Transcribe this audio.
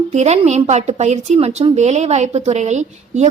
திறன் மேம்பாட்டு பயிற்சி மற்றும் வேலைவாய்ப்பு துறைகளில்.